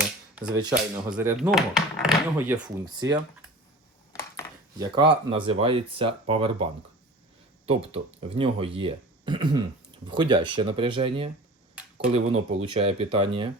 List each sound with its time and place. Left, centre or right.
0.0 s speech: centre
2.6 s speech: centre
4.1 s a sound: centre
5.5 s speech: right
7.7 s speech: right